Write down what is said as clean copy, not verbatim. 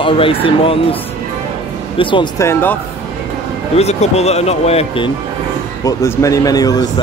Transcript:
Lot of racing ones. This one's turned off. There is a couple that are not working, but there's many, many others.